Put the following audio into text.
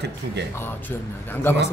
두 개. 아, 주엽역 안 가봤어.